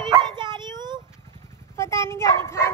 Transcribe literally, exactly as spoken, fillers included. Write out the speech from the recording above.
अभी मैं जा रही हूँ, पता नहीं जाने कहाँ।